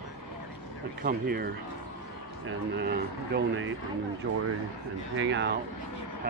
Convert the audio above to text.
Would come here and donate and enjoy and hang out.